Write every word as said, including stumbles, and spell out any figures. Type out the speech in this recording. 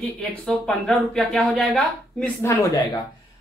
एक सौ पंद्रह रुपया क्या हो जाएगा, मिश्रधन हो जाएगा।